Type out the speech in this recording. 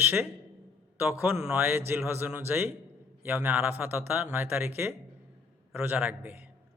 তখন 9 জিলহজ অনুযায়ী ইয়াউমে আরাফা তথা 9 তারিখে রোজা রাখবে।